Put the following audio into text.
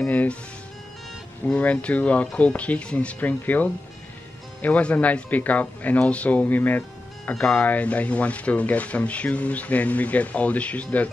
Is we went to Cool Kicks in Springfield. It was a nice pickup, and also we met a guy that he wants to get some shoes. Then we get all the shoes that